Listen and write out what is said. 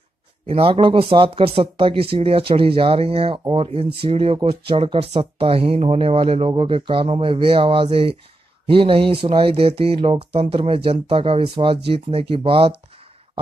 इन आंकड़ों को साध कर सत्ता की सीढ़ियां चढ़ी जा रही हैं और इन सीढ़ियों को चढ़कर सत्ताहीन होने वाले लोगों के कानों में वे आवाज़ें ही नहीं सुनाई देती। लोकतंत्र में जनता का विश्वास जीतने की बात।